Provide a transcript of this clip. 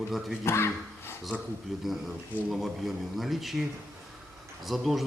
Водоотведению закуплены в полном объеме в наличии. Задолженность.